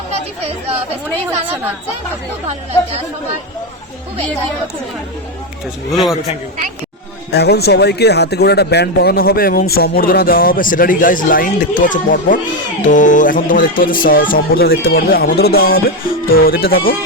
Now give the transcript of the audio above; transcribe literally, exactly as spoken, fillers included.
মনেই হচ্ছে না। খুব ভালো লাগছে আর সবাই খুব enjoy করছে। ঠিক আছে, ধন্যবাদ। এখন সবাইকে হাতে করে একটা ব্যান্ড পরানো হবে এবং সম্বর্ধনা দেওয়া হবে, সেটারই গাইজ লাইন দেখতে পাচ্ছ পরপর। তো এখন তোমরা দেখতে পাচ্ছ স- সম্বর্ধনা দেখতে পারবে, আমাদেরও দেওয়া হবে, তো দেখতে থাকো।